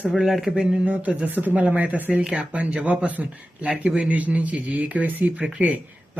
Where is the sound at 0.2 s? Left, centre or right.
Centre.